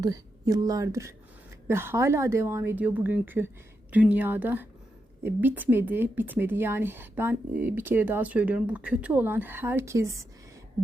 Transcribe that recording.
Yıllardır ve hala devam ediyor bugünkü dünyada. Bitmedi, bitmedi. Yani ben bir kere daha söylüyorum, bu kötü olan herkes.